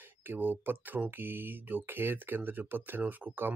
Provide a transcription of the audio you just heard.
कि वो पत्थरों की जो खेत के अंदर जो पत्थर हैं उसको कम।